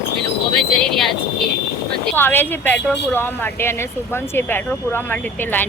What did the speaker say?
અમે લોકો હવે જઈ રહ્યા છીએ. આવે છે પેટ્રોલ પુરવા માટે અને શુભમ છે પેટ્રોલ પુરવા માટે તે લાઈન.